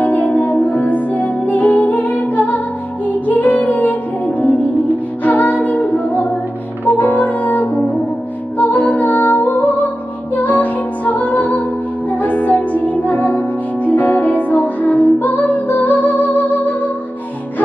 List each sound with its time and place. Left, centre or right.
0.0 s music: left